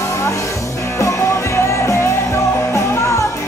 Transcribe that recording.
Kun mun viereen nukkumaan.